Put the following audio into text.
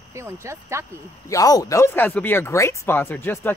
Feeling just ducky. Oh, those guys will be a great sponsor. Just Ducky.